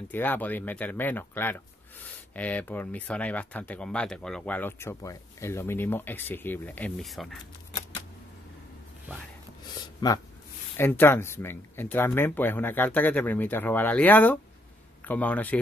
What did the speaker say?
Cantidad, podéis meter menos, claro. Por mi zona hay bastante combate, con lo cual 8 pues es lo mínimo exigible en mi zona. Vale. Más. Entrancement. Entrancement pues es una carta que te permite robar aliados con más 1.